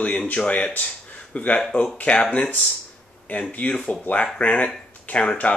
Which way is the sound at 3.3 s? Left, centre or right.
Left.